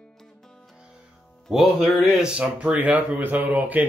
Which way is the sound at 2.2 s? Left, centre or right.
Centre.